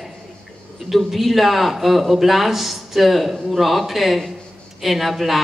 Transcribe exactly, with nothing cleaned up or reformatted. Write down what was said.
dobila oblast v roke ena vlada.